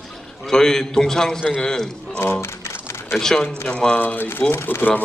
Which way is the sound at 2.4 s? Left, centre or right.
Left.